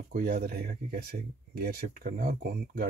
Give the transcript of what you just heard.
आपको याद रहेगा कि कैसे गियर शिफ्ट करना है और कौन गाड़ी।